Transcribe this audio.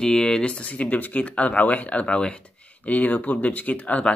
ليستر سيتي بدا بتشكيلة 4-1-4-1. نادي ليفربول بدا بتشكيلة 4.